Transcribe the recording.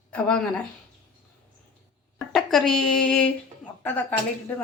അപ്പോൾ അങ്ങനെ മുട്ടക്കറി, മുട്ട തക്കാളി ഇട്ടിട്ട്.